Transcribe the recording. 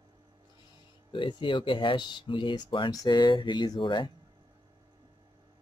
तो ऐसे okay hash मुझे इस पॉइंट से रिलीज़ हो रहा है।